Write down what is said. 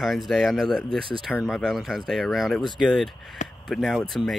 Day. I know that this has turned my Valentine's Day around. It was good, but now it's amazing.